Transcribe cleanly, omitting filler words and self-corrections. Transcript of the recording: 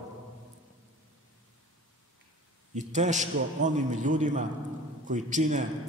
I teško onim ljudima koji čine